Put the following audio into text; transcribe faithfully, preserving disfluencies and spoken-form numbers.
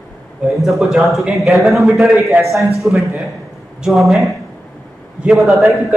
इन सबको जान चुके हैं। गैल्वेनोमीटर एक ऐसा इंस्ट्रूमेंट है जो हमें ये बताता है कि।